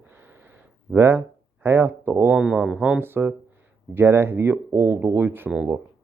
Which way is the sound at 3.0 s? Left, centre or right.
Right.